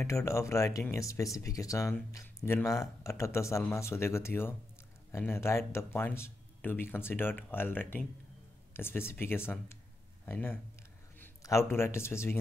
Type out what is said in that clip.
Method of writing specification, जुनमा 78 सालमा सोधेको थियो, हैन। Write the points to be considered while writing specification, Hahn. How to write specification.